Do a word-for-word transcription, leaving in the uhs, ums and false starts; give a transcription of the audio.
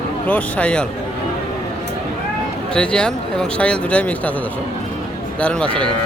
Cross সাইয়াল, Friesian এবং সাইয়াল দুটাই mixed আছে দর্শক। দারুণ বাচ্চাটা কিন্তু।